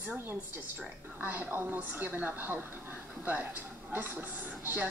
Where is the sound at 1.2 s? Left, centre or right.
Right.